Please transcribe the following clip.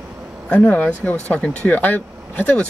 I know, I think I was talking to you. I thought it was